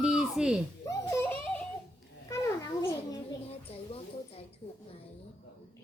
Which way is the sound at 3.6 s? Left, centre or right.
Left.